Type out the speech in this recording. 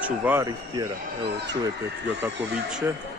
Čuvar ih tjera. Evo, čujete ga kako viče.